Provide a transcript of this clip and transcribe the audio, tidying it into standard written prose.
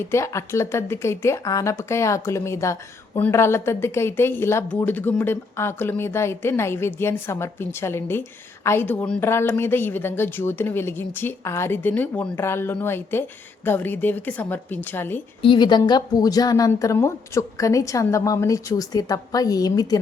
అయితే అట్ల తద్దికైతే ఆనపకాయ ఆకుల మీద, ఉండ్రాళ్ళ తద్దికైతే ఇలా బూడిద గుమ్మడి ఆకుల మీద అయితే నైవేద్యాన్ని సమర్పించాలండి. 5 ఉండ్రాళ్ళ మీద ఈ విధంగా జ్యోతిని వెలిగించి ఆరిదిని ఉండ్రాళ్ళను అయితే గౌరీదేవికి సమర్పించాలి. ఈ విధంగా పూజ అనంతరము చుక్కని చందమామని చూస్తే తప్ప ఏమి.